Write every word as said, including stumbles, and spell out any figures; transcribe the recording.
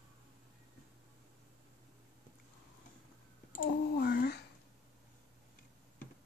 Or.